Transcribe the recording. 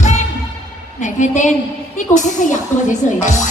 ไหนใครเต้น นี่กูแค่ขยับตัวเฉยๆนะ